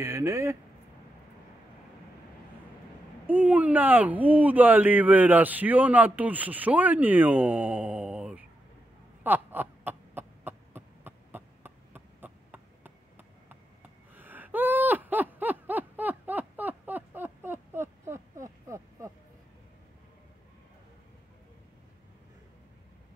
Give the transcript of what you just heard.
Viene una aguda liberación a tus sueños.